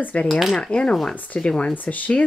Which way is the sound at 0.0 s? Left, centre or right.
Left.